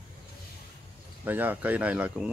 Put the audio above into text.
Đây nhá, cây này là cũng.